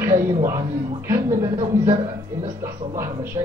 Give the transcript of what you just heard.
خاين وعميل وكم بلاوي زرقاء الناس تحصل لها مشاكل.